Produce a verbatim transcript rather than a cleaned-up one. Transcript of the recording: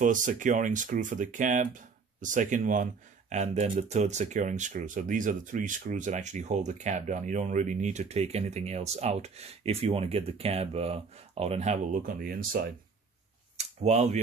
First securing screw for the cab, the second one, and then the third securing screw. So these are the three screws that actually hold the cab down. You don't really need to take anything else out if you want to get the cab uh, out and have a look on the inside. While we